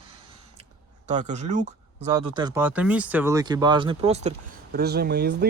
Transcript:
Також люк. Ззаду теж багато місця, великий багажний простір, режими їзди.